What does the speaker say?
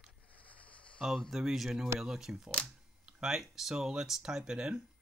of the region we're looking for, right? So let's type it in.